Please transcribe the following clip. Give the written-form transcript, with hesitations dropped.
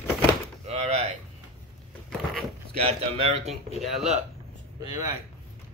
All right. It's got the American, you gotta look. All right.